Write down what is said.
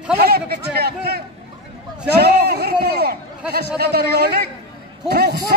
Talab qilib chiqyapti. Javohir polvon Qashqadaryolik. 90.